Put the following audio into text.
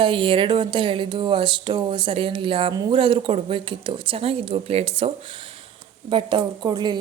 ಎರಡು ಅಂತ ಹೇಳಿದ್ದು ಅಷ್ಟು ಸರಿಯೇನಿಲ್ಲ, ಮೂರಾದರೂ ಕೊಡಬೇಕಿತ್ತು. ಚೆನ್ನಾಗಿದ್ವು ಪ್ಲೇಟ್ಸು, ಬಟ್ ಅವ್ರು ಕೊಡಲಿಲ್ಲ.